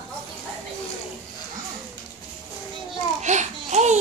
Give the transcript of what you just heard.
Hey.